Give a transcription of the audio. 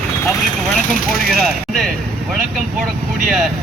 அவருக்கு வணக்கம் போடுகிறார். வணக்கம் போடக்கூடிய.